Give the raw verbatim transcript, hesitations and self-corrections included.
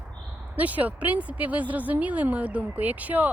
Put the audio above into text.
Ну що, в принципі, ви зрозуміли мою думку. Якщо